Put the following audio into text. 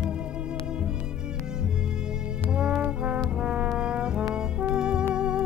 (no speech)